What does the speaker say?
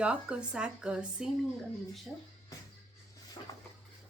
Yolk sac seaming. ನಿಮಿಷ.